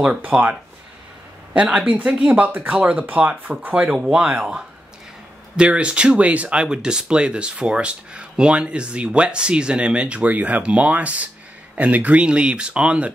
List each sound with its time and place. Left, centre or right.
0.3 s speech: centre
1.5 s speech: centre